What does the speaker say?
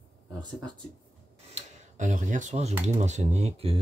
Alors c'est parti. Alors hier soir, j'ai oublié de mentionner que